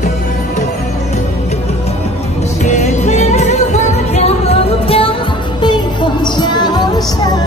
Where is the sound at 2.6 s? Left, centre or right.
Left.